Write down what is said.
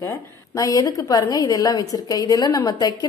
நான் எதுக்கு பாருங்க இதெல்லாம் வச்சிருக்கேன். இதெல்லாம் நம்ம தைக்கிற.